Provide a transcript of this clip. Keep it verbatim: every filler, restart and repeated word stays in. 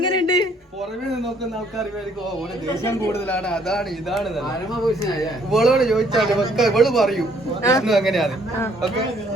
എങ്ങനെയുണ്ട്? പുറമേ നിന്ന് നോക്കുന്ന ആൾക്കാർ വിചാരിക്കും, ഓ, ഓന് ദേഷ്യം കൂടുതലാണ്, അതാണ് ഇതാണ് എന്നല്ല. ഇവളോട് ചോദിച്ചാൽ ഇവക്ക് ഇവള് പറയൂ വിഷ്ണു അങ്ങനെയാണ്. ഓക്കെ.